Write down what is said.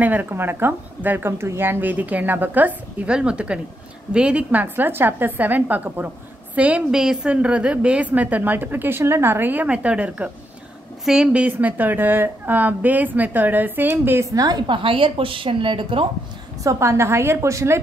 அனைவருக்கும் வணக்கம். Welcome to Yan Vedic and Abacus. இவள் முத்துக்கனி. வேதிக் மேக்ஸில் சாப்டர் 7 பார்க்க போகிறோம். Same பேஸுன்றது base method. மல்டிப்ளிகேஷனில் நிறைய மெத்தட் இருக்குது. Same base method, base method. Same பேஸ்னால் இப்போ ஹையர் பொசிஷனில் எடுக்கிறோம். ஸோ அப்போ அந்த ஹையர் பொசிஷனில்.